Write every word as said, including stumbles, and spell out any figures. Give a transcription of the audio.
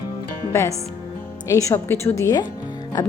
ব্যাস, এই সব কিছু দিয়ে।